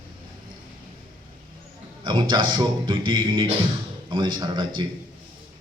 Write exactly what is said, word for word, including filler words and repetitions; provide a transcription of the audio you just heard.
এবং চারশো দুইটি ইউনিট আমাদের সারা রাজ্যে।